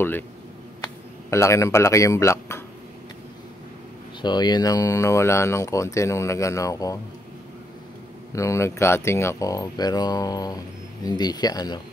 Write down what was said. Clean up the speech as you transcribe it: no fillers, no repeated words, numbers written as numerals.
Eh. Palaki ng palaki yung black. So, yun ang nawala ng konti nung nag-ano ako. Nung nag-cutting ako. Pero, hindi siya ano.